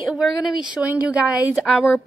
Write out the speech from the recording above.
We're gonna be showing you guys our